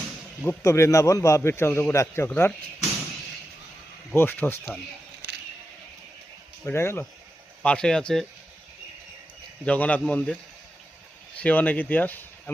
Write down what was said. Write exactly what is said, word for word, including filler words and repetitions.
গুপ্ত বৃন্দাবন বা বীরচন্দ্রপুর একচক্রার গোষ্ঠস্থান। বোঝা গেল? পাশে আছে জগন্নাথ মন্দির, সে অনেক ইতিহাস।